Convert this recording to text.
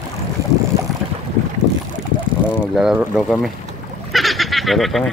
Oh, maglalaro daw kami. Laro kami.